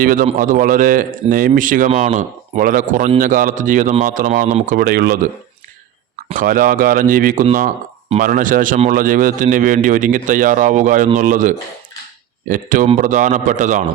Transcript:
ജീവിതം അത് വളരെ നൈമിഷികമാണ്. വളരെ കുറഞ്ഞ കാലത്തെ ജീവിതം മാത്രമാണ് നമുക്കിവിടെയുള്ളത്. കാലാകാലം ജീവിക്കുന്ന മരണശേഷമുള്ള ജീവിതത്തിന് വേണ്ടി ഒരുങ്ങി തയ്യാറാവുക എന്നുള്ളത് ഏറ്റവും പ്രധാനപ്പെട്ടതാണ്.